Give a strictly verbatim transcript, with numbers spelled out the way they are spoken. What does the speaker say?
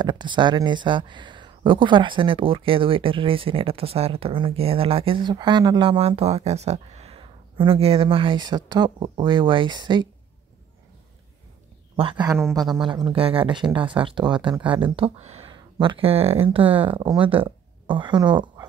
Dhabta saaranaysaa. Way ku faraxsaneed uurkeeda, way dharareysa inay dhabta saarato cunugeeda, laakiinse subxaan Allah, maanta waa kaasa, cunugeeda ma haysato, way waysay. Wax ka xanuun badan male cunugaagaa dhashay indhaha saarta oo haddana kaa dhinto. Marka inta ummadda oo xunoo.